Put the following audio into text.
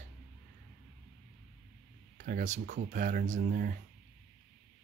Kind of got some cool patterns in there.